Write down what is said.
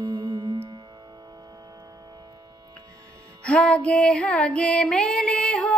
ಹಾಗೆ ಹಾಗೆ ಮೇಲೆ.